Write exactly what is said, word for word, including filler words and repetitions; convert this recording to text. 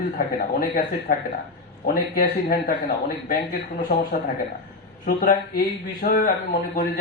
থাকে না, অনেক অ্যাসেট থাকে না, অনেক cash in hand থাকে না, অনেক ব্যাংকের কোনো সমস্যা থাকে না। সুতরাং এই বিষয়ে আমি মনে করি যে।